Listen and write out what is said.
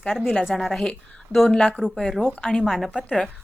दिला जाणार आहे. 2 लाख रुपये रोख आणि मानपत्र.